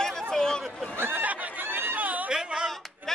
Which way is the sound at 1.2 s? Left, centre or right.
Right.